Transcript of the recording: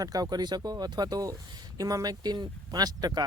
છંટકાવ કરી શકો અથવા તો ઇમામેક્ટિન 5%